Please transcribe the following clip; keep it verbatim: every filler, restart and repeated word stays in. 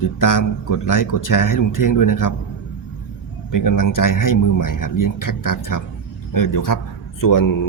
ติดตามกดไลค์กดแชร์ให้ลุงเท่งด้วยนะครับ เป็นกำลังใจให้มือใหม่หัดเลี้ยงแคคตัสครับ เออเดี๋ยวครับ ส่วน